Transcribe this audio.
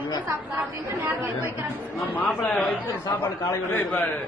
சாப்பிடலாம் அப்படின்ட்டு நேரத்துலயே போய்க்கிறாங்க. மாப்பிள்ளை வயிற்றுக்கு சாப்பாடு காலை. இப்ப.